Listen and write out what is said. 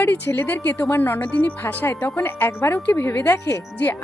বাড়ির ছেলেদেরকে তোমার ননদিনী ফাঁসায়, তখন একবারও কি ভেবে দেখে যে